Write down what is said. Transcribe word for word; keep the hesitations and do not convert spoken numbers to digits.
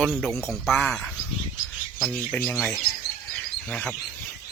ต้นดงของป้า มันเป็นยังไง นะครับ